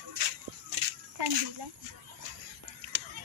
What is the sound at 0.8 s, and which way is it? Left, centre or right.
Children playing, right.